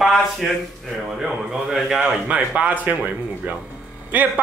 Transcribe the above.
8000，对，我觉得我们公司应该要以卖八千为目标，因为。